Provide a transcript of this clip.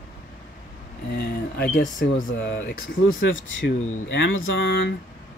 And I guess it was exclusive to Amazon.